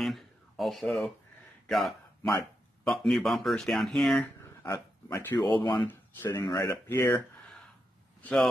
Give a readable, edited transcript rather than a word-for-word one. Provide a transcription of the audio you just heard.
Also got my new bumpers down here, my two old ones sitting right up here. So.